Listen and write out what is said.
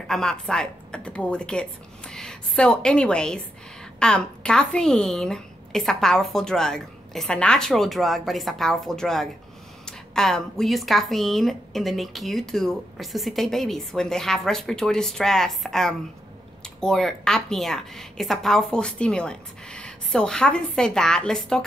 I'm outside at the pool with the kids. So anyways, caffeine is a powerful drug. It's a natural drug, but it's a powerful drug. We use caffeine in the NICU to resuscitate babies when they have respiratory distress or apnea. It's a powerful stimulant. So having said that, let's talk